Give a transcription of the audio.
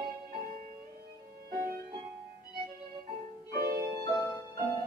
(no speech)